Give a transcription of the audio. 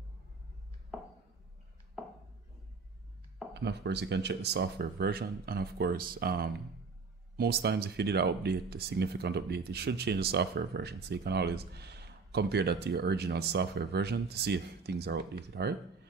And of course, you can check the software version. And of course, most times if you did an update, a significant update, it should change the software version. So you can always compare that to your original software version to see if things are updated. All right.